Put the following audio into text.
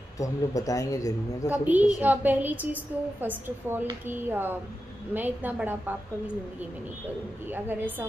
तो हम लोग बताएंगे जरूर, ऐसा थोड़ी कर कभी सकते हैं। पहली चीज़ तो first of all कि मैं इतना बड़ा पाप कभी ज़िंदगी में नहीं करूँगी। अगर ऐसा।